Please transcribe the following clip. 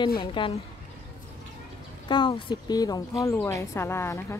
เป็นเหมือนกัน 90 ปีหลวงพ่อรวยศาลานะคะ